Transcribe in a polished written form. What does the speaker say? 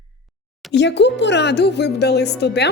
Яку пораду ви б дали студентам?